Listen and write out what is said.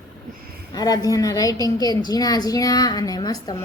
આરાધ્યાના writing કે ઝીણા ઝીણા અને મસ્ત.